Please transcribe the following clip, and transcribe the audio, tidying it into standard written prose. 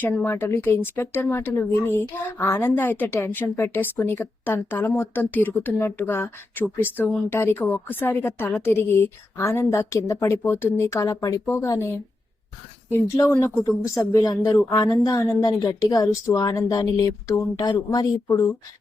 మాటలు, ఇక ఇన్స్పెక్టర్ మాటలు విని ఆనంద అయితే టెన్షన్ పెట్టేసుకుని ఇక తన తల మొత్తం తిరుగుతున్నట్టుగా చూపిస్తూ ఉంటారు. ఇక ఒక్కసారిగా తల తిరిగి ఆనంద కింద పడిపోతుంది. ఇక అలా పడిపోగానే ఇంట్లో ఉన్న కుటుంబ సభ్యులందరూ ఆనంద ఆనందాన్ని గట్టిగా అరుస్తూ ఆనందాన్ని లేపుతూ ఉంటారు. మరి ఇప్పుడు